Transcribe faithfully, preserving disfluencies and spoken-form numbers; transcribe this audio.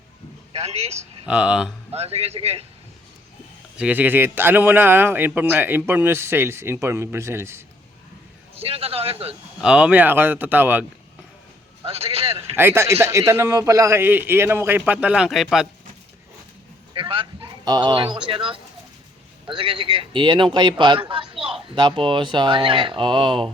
Candice? Oo. Ah, sige, sige. Sige, sige, sige. Ano mo na, ah, inform na, inform your sales, inform, inform sales. Sino tatawagan doon? Oo, maya ako tatawag. Ah, sige, sir. Ay, ita, ita, itanong mo pala kay, i- i-ano mo kay Pat na lang, kay Pat. Kay Pat? Oo. Tawagan ko si ano? Ah, sige, sige. I-ano kay Pat. Tapos, ah, oo.